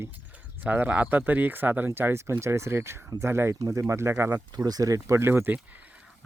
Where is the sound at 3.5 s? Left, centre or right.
Right.